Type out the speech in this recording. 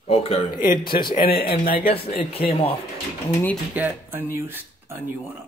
Okay. It just and I guess it came off. We need to get a new one up.